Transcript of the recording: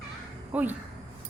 Uy.